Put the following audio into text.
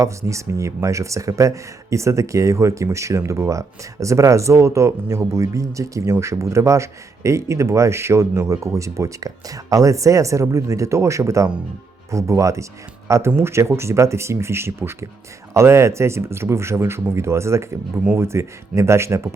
Зніс мені майже все ХП, і все-таки я його якимось чином добиваю. Забираю золото, в нього були бінтики, в нього ще був дробаш, і добиваю ще одного якогось ботика. Але це я все роблю не для того, щоб там вбиватись, а тому, що я хочу зібрати всі міфічні пушки. Але це я зробив вже в іншому відео, а це, так би мовити, невдачна.